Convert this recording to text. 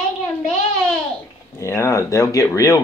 Big and big. Yeah, they'll get real,